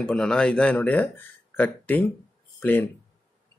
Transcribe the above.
பண்ணோன்னா இதுதான் என்னுடைய கட்டிங் பிளேன்.